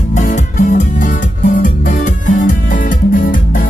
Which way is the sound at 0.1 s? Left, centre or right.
Left.